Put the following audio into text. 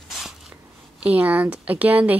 And again, they